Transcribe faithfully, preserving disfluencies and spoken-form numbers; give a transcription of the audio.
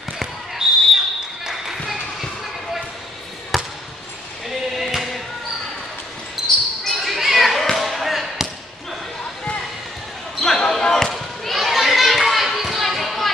In, in, in, in, in.